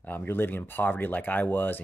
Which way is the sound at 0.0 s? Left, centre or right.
Left.